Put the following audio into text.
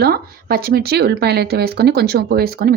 పచ్చిమిర్చి, ఉల్లిపాయలు అయితే వేసుకొని కొంచెం ఉప్పు వేసుకొని.